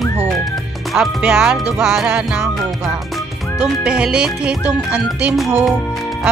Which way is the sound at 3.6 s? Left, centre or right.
Centre.